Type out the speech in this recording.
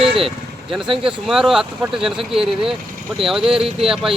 ಇದೆ. ಜನಸಂಖ್ಯೆ ಸುಮಾರು 10 ಪಟ್ಟು ಜನಸಂಖ್ಯೆ ಏರಿದೆ. ಬಟ್ ಯಾವುದೇ ರೀತಿಯಪ್ಪ.